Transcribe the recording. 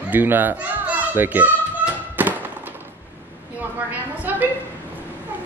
Do not lick it. You want more animals, Uppy?